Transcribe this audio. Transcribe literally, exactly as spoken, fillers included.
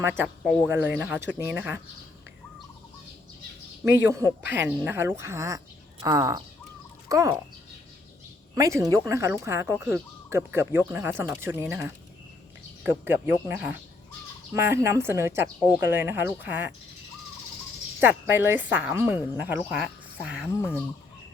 มาจัดโปรกันเลยนะคะ ชุดนี้นะคะ มีอยู่หกแผ่นนะคะ ลูกค้าอ่า ก็ ไม่ถึงยกนะคะ ลูกค้าก็คือเกือบเกือบยกนะคะสำหรับชุดนี้นะคะ เกือบเกือบยกนะคะ มานำเสนอจัดโปรกันเลยนะคะ ลูกค้า จัดไปเลยสามหมื่นนะคะ ลูกค้าสามหมื่น